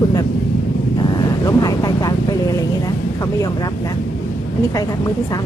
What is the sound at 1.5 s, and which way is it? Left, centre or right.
Vehicle, centre.